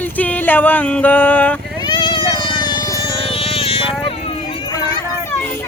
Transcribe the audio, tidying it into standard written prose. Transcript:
वेलची लवंग.